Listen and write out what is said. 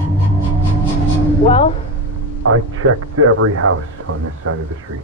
Well? I checked every house on this side of the street.